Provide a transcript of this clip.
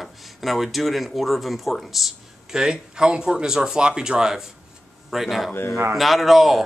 And I would do it in order of importance. Okay? How important is our floppy drive right now? Not at all.